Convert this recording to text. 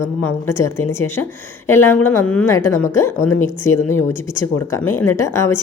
മാവും കൂടെ ചേർത്തതിന് ശേഷം എല്ലാം കൂടെ നന്നായിട്ട് നമുക്ക് ഒന്ന് മിക്സ് ചെയ്തൊന്ന് യോജിപ്പിച്ച് കൊടുക്കാമേ. എന്നിട്ട് ആവശ്യം.